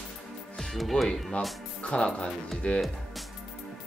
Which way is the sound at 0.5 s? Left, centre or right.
Centre.